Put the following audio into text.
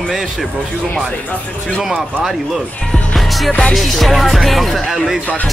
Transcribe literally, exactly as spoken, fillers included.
Man shit, bro. She was on my, she was on my body. Look. She a baddie, she show her panties. Come to L A so I can.